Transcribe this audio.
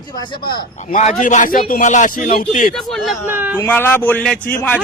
माझी भाषा तुम्हाला अशी नव्हतीच. तुम्ही चुकीचं बोललात ना. तुम्हाला बोलण्याची माझी.